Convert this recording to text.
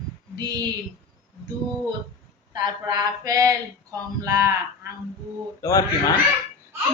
ডিম, দুধ, তারপর আপেল, কমলা, আঙ্গুর। তো আর কি মা?